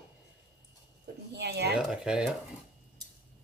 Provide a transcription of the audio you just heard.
Put in here, yeah. Yeah, okay, yeah.